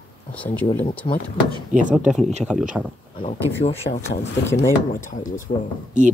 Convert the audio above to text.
I'll send you a link to my Twitch. Yes, I'll definitely check out your channel. And I'll give you a shout out and stick your name in my title as well. Yeah.